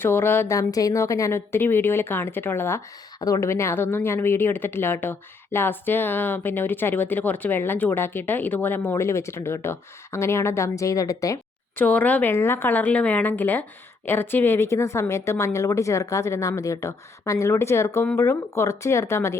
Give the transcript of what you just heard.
ചോറ് ദം ചെയ്യുന്നതൊക്കെ ഞാൻ ഒത്തിരി വീഡിയോയിൽ കാണിച്ചിട്ടുള്ളതാണ്. അതുകൊണ്ട് പിന്നെ അതൊന്നും ഞാൻ വീഡിയോ എടുത്തിട്ടില്ല കേട്ടോ. ലാസ്റ്റ് പിന്നെ ഒരു ചരുവത്തിൽ കുറച്ച് വെള്ളം ചൂടാക്കിയിട്ട് ഇതുപോലെ മുകളിൽ വെച്ചിട്ടുണ്ട് കേട്ടോ. അങ്ങനെയാണ് ദം ചെയ്തെടുത്തത്. ചോറ് വെള്ള കളറിൽ വേണമെങ്കിൽ ഇറച്ചി വേവിക്കുന്ന സമയത്ത് മഞ്ഞൾപ്പൊടി ചേർക്കാതിരുന്നാൽ മതി കേട്ടോ. മഞ്ഞൾപ്പൊടി ചേർക്കുമ്പോഴും കുറച്ച് ചേർത്താൽ മതി.